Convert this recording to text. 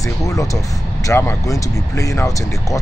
A whole lot of drama going to be playing out in the court.